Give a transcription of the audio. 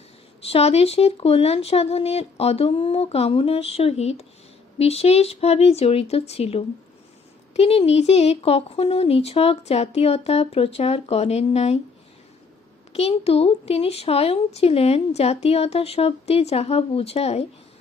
স্বদেশের কল্যাণ সাধনের অদম্য কামনার সহিত বিশেষভাবে জড়িত ছিল। তিনি নিজে কখনো নিছক জাতীয়তা প্রচার করেন নাই, কিন্তু তিনি স্বয়ং ছিলেন জাতীয়তা শব্দে যাহা বুঝায়।